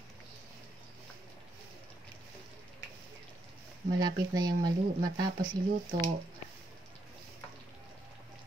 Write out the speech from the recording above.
Malapit na yung matapos iluto.